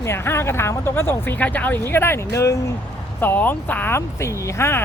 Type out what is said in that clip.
เนี่ย5กระถางมันตรงก็ส่งฟรีใครจะเอาอย่างนี้ก็ได้เนี่ย1 2 3 4 5